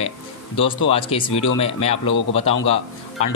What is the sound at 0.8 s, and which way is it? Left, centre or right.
Speech, centre.